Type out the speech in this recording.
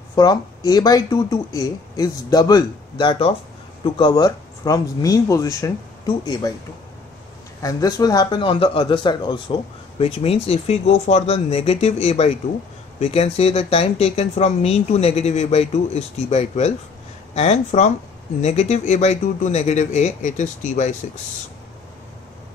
From a by 2 to a is double that of to cover from mean position to a by 2. And this will happen on the other side also, which means if we go for the negative a by 2, we can say the time taken from mean to negative a by 2 is t by 12, and from negative a by 2 to negative a, it is t by 6.